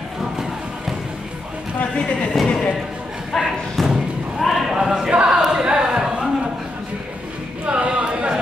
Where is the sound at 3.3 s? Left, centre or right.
Centre.